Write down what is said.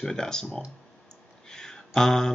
to a decimal.